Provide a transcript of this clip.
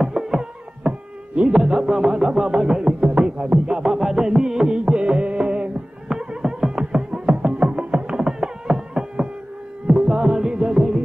Ni da da pa ma da pa ma ga ri sa ri sa ri ga ma pa da ni je. Sa ni da da ni.